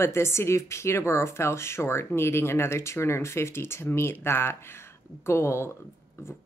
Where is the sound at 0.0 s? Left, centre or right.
Left.